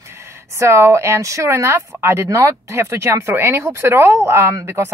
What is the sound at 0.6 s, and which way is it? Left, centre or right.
Speech, right.